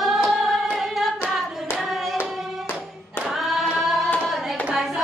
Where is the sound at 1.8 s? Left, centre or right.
Centre.